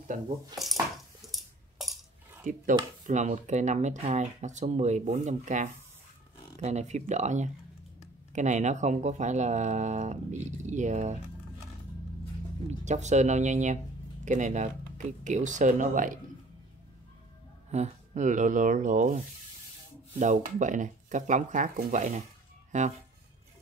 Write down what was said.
Toàn quốc. Tiếp tục là một cây 5m2 mã số 10 400k. Cây này phíp đỏ nha. Cái này nó không có phải là bị chóc sơn đâu nha anh em. Cái này là cái kiểu sơn nó vậy ha, lỗ lỗ lỗ này. Đầu cũng vậy này, các lóng khác cũng vậy này, thấy không?